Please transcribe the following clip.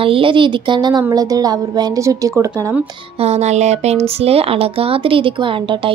നല്ല രീതിക്ക് തന്നെ നമ്മളിത് റബ്ബർ ബാൻഡ് ചുറ്റി കൊടുക്കണം. നല്ല പെൻസിൽ അളകാത്ത രീതിക്ക് വേണ്ട.